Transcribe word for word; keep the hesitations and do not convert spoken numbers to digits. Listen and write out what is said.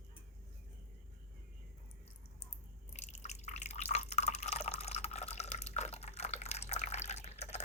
(no speech)